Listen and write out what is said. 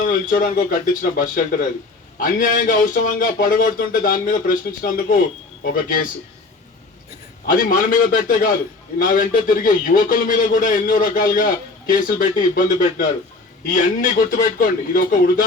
నిల్చోడానికి కట్టించిన bus shelter అది. అన్యాయంగా అవసరంగా పడగొడుతుంటే దాని మీద ప్రశ్నించినందుకు ఒక కేసు. అది మన మీద పెడితే కాదు, నా వెంట తిరిగే యువకుల మీద కూడా ఎన్నో రకాలుగా కేసులు పెట్టి ఇబ్బంది పెట్టినారు. ఇవన్నీ గుర్తుపెట్టుకోండి. ఇది ఒక వృధా.